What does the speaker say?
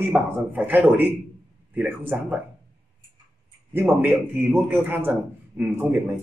Khi bảo rằng phải thay đổi đi thì lại không dám vậy. Nhưng mà miệng thì luôn kêu than rằng công việc này.